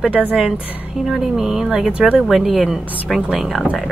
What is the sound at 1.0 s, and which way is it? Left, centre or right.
Speech, centre.